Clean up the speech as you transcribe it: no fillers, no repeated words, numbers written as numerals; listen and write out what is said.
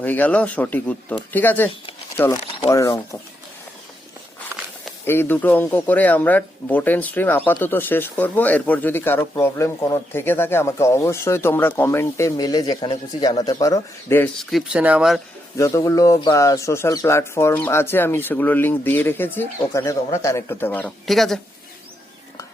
হয়ে গেল সঠিক উত্তর। ঠিক আছে, চলো পরের অঙ্ক। এই দুটো অঙ্ক করে আমরা boat and stream আপাতত শেষ করব। এরপর যদি কারো প্রবলেম কোনো থেকে থাকে, আমাকে অবশ্যই তোমরা কমেন্টে, মেলে, যেখানে খুশি জানাতে পারো। ডেসক্রিপশনে আমার যতগুলো বা সোশ্যাল প্ল্যাটফর্ম আছে, আমি সেগুলোর লিঙ্ক দিয়ে রেখেছি, ওখানে তোমরা কানেক্ট হতে পারো। ঠিক আছে।